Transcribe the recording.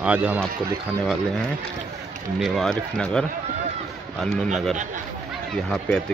आज हम आपको दिखाने वाले हैं न्यू आरिफ नगर, अन्नू नगर। यहाँ पे।